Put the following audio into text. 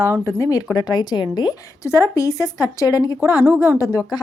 బాగుంటుంది, మీరు కూడా ట్రై చేయండి. చూసారా, పీసెస్ కట్ చేయడానికి కూడా అనువుగా ఉంటుంది. ఒక